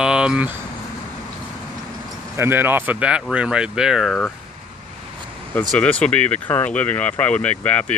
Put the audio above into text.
And then off of that room right there, so this would be the current living room. I probably would make that the